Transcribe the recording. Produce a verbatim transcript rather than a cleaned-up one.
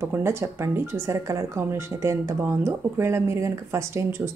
తప్పకుండా చెప్పండి. చూసారా కలర్ కాంబినేషన్ అయితే ఎంత బాగుందో. ఒకవేళ మీరు కనుక ఫస్ట్ టైం చూస్తూ